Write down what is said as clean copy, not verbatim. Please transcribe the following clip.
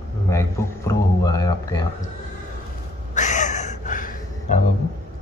MacBook pro हुआ है आपके यहाँ। हाँ बाबू।